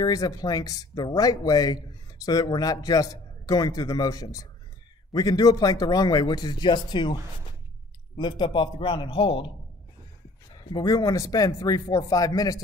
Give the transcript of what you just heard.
Series of planks the right way so that we're not just going through the motions. We can do a plank the wrong way, which is just to lift up off the ground and hold. But we don't want to spend 3, 4, 5 minutes.